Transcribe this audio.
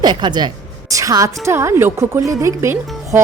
দেখা যায়। ছাদটা লক্ষ্য করলে দেখবেন।